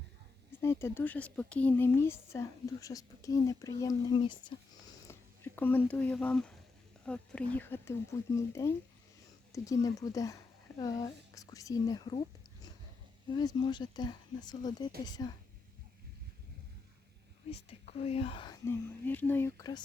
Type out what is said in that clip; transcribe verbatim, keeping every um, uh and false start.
Знаєте, дуже спокійне місце, дуже спокійне, приємне місце. Рекомендую вам е, приїхати в будній день, тоді не буде е, екскурсійних груп, і ви зможете насолодитися ось такою неймовірною красою.